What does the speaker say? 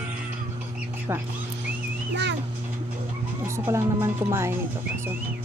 Pa. Gusto ko lang naman kumain ito kaso.